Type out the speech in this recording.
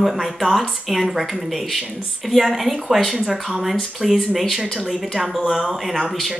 With my thoughts and recommendations. If you have any questions or comments, please make sure to leave it down below and I'll be sure